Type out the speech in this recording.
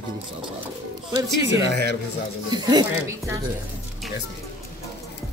Chicken soft tacos. Where the chicken? He said I had them since I was a little kid. That's me.